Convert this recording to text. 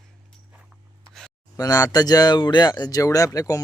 पण आता जेवढ्या जेवढ्या आपल्या कोंबड्या.